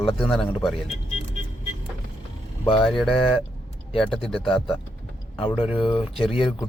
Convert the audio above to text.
പള്ളത്ത് നിന്നാണ് അങ്ങോട്ട് പറയല്. ഭാര്യയുടെ ഏട്ടത്തിന്റെ താത്ത അവിടെ ഒരു ചെറിയൊരു.